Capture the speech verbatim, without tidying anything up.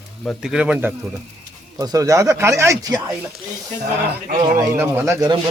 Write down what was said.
मग तिकडे पण टाक थोडं. पसर जा खाली. आई, ची आईला आईला मला गरम.